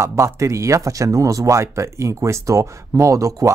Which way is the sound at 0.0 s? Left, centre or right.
Right.